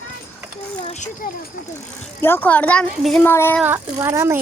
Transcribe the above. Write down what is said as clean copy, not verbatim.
Ya şu tarafa dön. Yok, oradan bizim oraya varamayız.